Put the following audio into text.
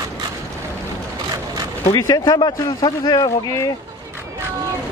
거기 센터 맞춰서 서주세요, 거기.